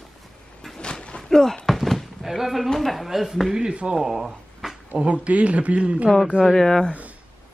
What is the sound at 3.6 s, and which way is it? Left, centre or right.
Speech, right.